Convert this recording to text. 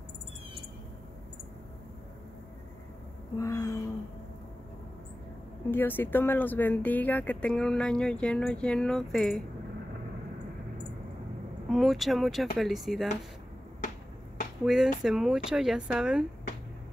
Wow. Diosito me los bendiga, que tengan un año lleno, lleno de mucha, mucha felicidad. Cuídense mucho, ya saben.